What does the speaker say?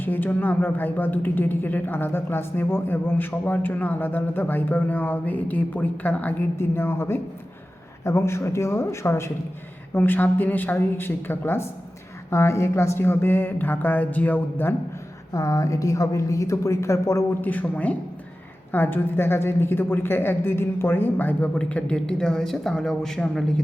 সেই জন্য আমরা ভাইবা দুটি ডেডিকেটেড আলাদা ক্লাস নেব এবং সবার জন্য আলাদা আলাদা ভাইবা নেওয়া হবে। এটি পরীক্ষার আগের দিন নেওয়া হবে এবং এটি হলো সরাসরি। এবং 7 দিনের শারীরিক শিক্ষা ক্লাস, এই ক্লাসটি হবে ঢাকা জিয়া উদ্যান। এটি হবে লিখিত পরীক্ষার পরবর্তী সময়ে। আর যদি দেখা যায় লিখিত পরীক্ষায় 1-2 দিন পরেই ভাইবা পরীক্ষার ডেটটি দেওয়া হয়েছে, তাহলে অবশ্যই আমরা লিখিত।